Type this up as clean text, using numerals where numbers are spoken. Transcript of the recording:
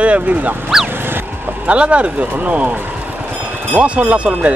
எப்படி இருக்குதான்? நல்லா தான் இருக்குது, ஒன்றும் மோசம்லாம் சொல்ல முடியாது.